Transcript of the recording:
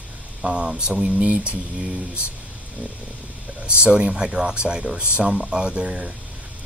So we need to use sodium hydroxide or some other